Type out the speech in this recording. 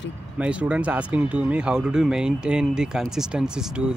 My students asking to me how do you maintain the consistencies to